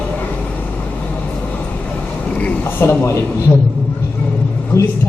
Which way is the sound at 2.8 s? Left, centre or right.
Left.